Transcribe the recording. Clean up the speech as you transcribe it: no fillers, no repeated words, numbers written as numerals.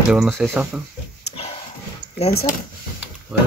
You want to say something? Answer?